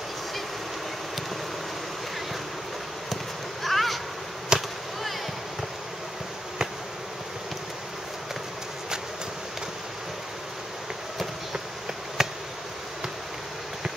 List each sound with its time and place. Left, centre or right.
3.6 s boat: centre
4.5 s a sound: right
12.2 s insect: centre